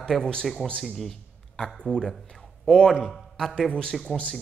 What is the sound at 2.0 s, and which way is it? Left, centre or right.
Speech, centre.